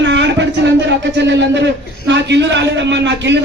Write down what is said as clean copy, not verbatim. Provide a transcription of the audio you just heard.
నా ఆడపడుచులందరూ, అక్క చెల్లెళ్ళందరూ నాకు ఇల్లు రాలేదమ్మా, నాకు ఇల్లు.